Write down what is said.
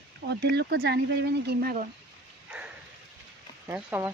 ଅଧେ ଲୋକ ଜାଣିପାରିବେନି ଗିମା କ'ଣ। ସମସ୍ତେ।